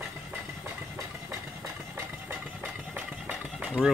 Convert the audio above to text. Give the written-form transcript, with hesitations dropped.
Real.